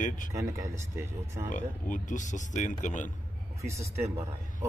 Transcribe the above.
كأنك على ال stage. والثالثة وتدوس sustain كمان. وفي sustain برا.